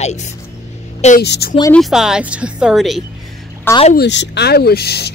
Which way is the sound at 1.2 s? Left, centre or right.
Left.